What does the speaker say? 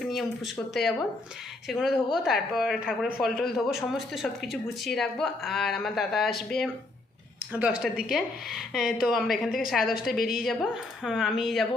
নিয়ে উপোস করতে যাব, সেগুলো ধোবো, তারপর ঠাকুরের ফল টল ধোবো, সমস্ত সব কিছু গুছিয়ে রাখবো। আর আমার দাদা আসবে 10টার দিকে, তো আমরা এখান থেকে 10:30টায় বেরিয়ে যাব। আমি যাব।